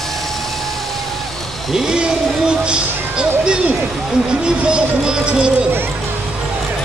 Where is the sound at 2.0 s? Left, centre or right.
Centre.